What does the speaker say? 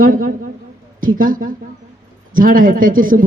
दगड, ठीक आहे, झाड आहे त्याचे.